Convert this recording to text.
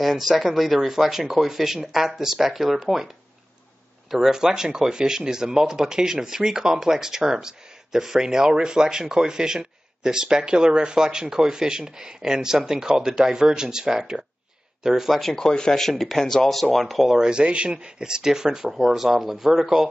And secondly, the reflection coefficient at the specular point. The reflection coefficient is the multiplication of three complex terms: the Fresnel reflection coefficient, the specular reflection coefficient, and something called the divergence factor. The reflection coefficient depends also on polarization. It's different for horizontal and vertical.